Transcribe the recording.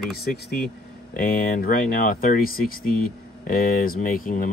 3060, and right now a 3060 is making the